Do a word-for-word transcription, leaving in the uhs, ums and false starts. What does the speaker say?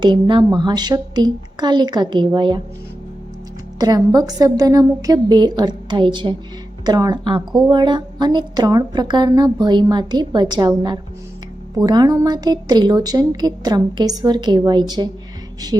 તેમના મહાશક્તિ કાલિકા કહેવાયા. ત્ર્યંબક શબ્દના મુખ્ય બે અર્થ થાય છે: ત્રણ આંખોવાળા અને ત્રણ પ્રકારના ભયમાંથી બચાવનાર. પુરાણોમાં તે ત્રિલોચન કે ત્ર્યંબકેશ્વર કહેવાય છે. શિવ.